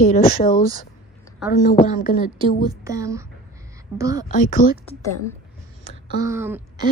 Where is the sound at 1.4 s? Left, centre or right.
Centre.